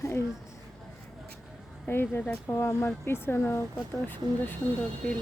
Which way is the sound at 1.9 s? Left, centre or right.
Left.